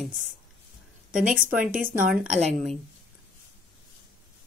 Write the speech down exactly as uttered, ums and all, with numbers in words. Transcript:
The next point is non-alignment.